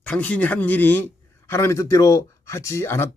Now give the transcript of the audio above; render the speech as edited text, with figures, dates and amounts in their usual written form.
당신이 한 일이 하나님의 뜻대로 하지 않았.